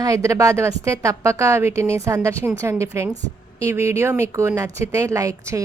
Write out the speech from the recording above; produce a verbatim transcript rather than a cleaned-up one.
హైదరాబాద్ వస్తే తప్పక వీటిని సందర్శించండి ఫ్రెండ్స్. ఈ వీడియో మీకు నచ్చితే లైక్ చేయండి.